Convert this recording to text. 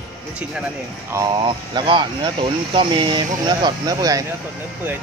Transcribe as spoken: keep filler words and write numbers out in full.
ลูกชิ้นแค่นั้นเอง อ๋อ แล้วก็เนื้อตุ๋นก็มีพวกเนื้อสดเนื้อเปื่อย เนื้อสดเนื้อเปื่อย